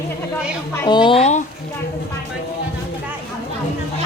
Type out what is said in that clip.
โอ้